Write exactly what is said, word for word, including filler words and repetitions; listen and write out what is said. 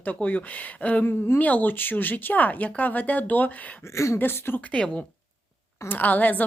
Такою е, мелоччю життя, яка веде до деструктиву. Але.